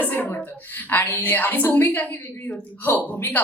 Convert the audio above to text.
होतं आणि आणि भूमिकाही वेगळी होती. हो, भूमिका.